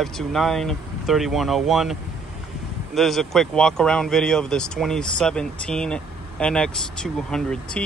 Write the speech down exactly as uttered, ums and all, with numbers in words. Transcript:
Five two nine, three one oh one. This is a quick walk around video of this twenty seventeen N X two hundred T.